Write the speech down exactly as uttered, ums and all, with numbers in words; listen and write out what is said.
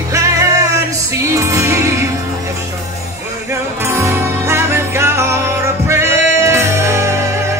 Glad to see you when you haven't got a prayer.